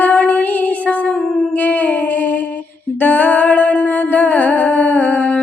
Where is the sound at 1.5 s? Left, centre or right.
Left.